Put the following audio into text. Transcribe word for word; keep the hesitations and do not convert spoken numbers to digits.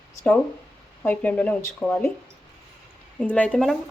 Stove high ఫ్లేమ్లోనే ఉంచుకోవాలి. ఇందులో అయితే మనం.